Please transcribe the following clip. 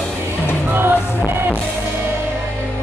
De você.